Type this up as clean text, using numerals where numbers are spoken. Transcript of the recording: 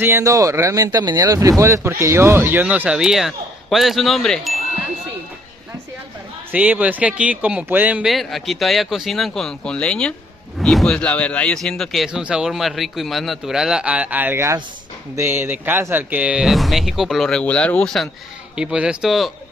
Enseñando realmente a menear los frijoles porque yo no sabía. ¿Cuál es su nombre? Nancy Álvarez. Sí, pues es que aquí, como pueden ver, aquí todavía cocinan con leña. Y pues la verdad yo siento que es un sabor más rico y más natural al gas de casa, al que en México por lo regular usan. Y pues esto.